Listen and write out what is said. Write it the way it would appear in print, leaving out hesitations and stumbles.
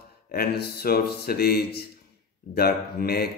and sorceries that make